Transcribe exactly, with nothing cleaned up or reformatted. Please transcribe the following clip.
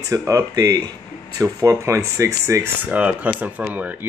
To update to four point six six uh, custom firmware.